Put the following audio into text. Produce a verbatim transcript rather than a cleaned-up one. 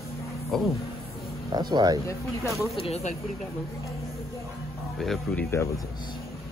Oh, that's why. They're Fruity Pebbles, the girls like Fruity Pebbles. They're Fruity Pebbles.